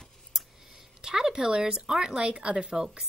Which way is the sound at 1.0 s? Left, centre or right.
Centre.